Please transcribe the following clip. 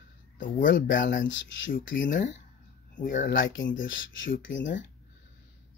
The World Balance Shoe Cleaner. We are liking this shoe cleaner.